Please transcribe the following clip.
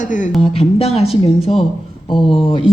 담당하시면서.